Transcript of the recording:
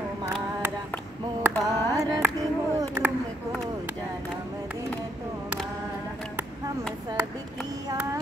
तुम्हारा, मुबारक हो तुमको जन्मदिन तुम्हारा। हम सब की।